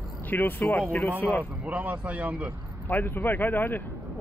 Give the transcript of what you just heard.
Kilosu var, kilosu var. Lazım. Vuramazsan yandı. Haydi Tuberk, hadi hadi.